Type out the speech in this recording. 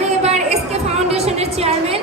এবার এসকে ফাউন্ডেশনের চেয়ারম্যান।